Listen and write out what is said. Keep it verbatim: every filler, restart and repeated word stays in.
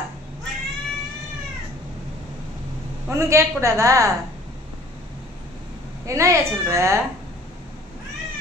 ஒன்றும் கேட்கக்கூடாதா? என்னய்யா சொல்கிற?